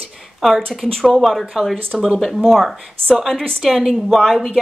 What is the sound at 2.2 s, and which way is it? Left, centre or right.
Speech, centre.